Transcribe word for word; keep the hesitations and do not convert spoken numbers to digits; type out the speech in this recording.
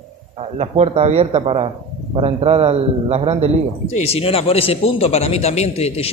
Las puertas abiertas para, para entrar a las grandes ligas. Sí, si no era por ese punto, para mí también te, te